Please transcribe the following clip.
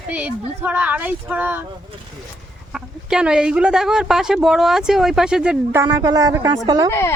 এই দু ছড়া আড়াই ছড়া। কেন এইগুলো দেখো, আর পাশে বড় আছে, ওই পাশে যে দানা কলা আর কাঁচকলা।